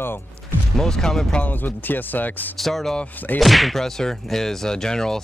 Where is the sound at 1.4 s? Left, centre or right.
Left.